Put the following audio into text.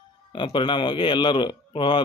ಪರಿಣಾಮವಾಗಿ ಎಲ್ಲರೂ ಪ್ರವಾಹ.